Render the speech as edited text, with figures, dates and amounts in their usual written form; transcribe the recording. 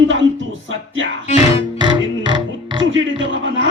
ಅಂತೂ ಸತ್ಯ. ನಿನ್ನ ಹುಚ್ಚು ಹಿಡಿದಿರವನ.